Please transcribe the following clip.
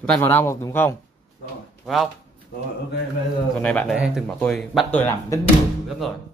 Chúng ta vào đâu đúng không? Rồi. Phải không? Rồi, ok, bây giờ. Tuần này bạn đấy hay từng bảo tôi bắt tôi làm rất nhiều thứ lắm rồi.